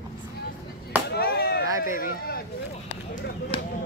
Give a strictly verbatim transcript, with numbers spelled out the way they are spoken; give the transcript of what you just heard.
All right, baby.